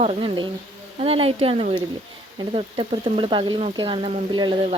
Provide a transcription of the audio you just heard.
ഉറങ്ങുന്നുണ്ട് ഇനി. അതാ ലൈറ്റ് കാണുന്ന വീടില്ലേ, അതിന്റെ തൊട്ടപ്പുറത്ത് നമ്മൾ പകൽ നോക്കിയാൽ കാണുന്ന മുമ്പിലുള്ളത്.